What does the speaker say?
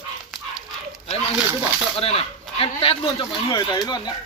Đấy, mọi người cứ bỏ sợ ở đây này. Em test luôn cho mọi người thấy luôn nhé.